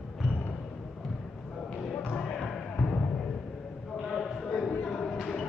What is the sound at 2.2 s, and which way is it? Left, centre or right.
Basketball bounce, centre.